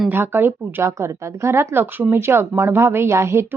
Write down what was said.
संध्याकाळी पूजा करतात. घरात लक्ष्मीचे आगमन व्हावे या हेतू.